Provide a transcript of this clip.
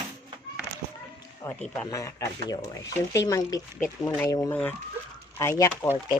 O, di ba mga ka-viewers? Yung timang bit-bit mo na yung mga Yakult kay.